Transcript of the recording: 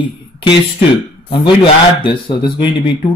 Case 2. I'm going to add this. So this is going to be 2